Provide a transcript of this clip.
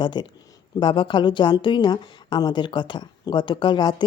তাদের। বাবা খালু জানতই না আমাদের কথা। গতকাল রাতে।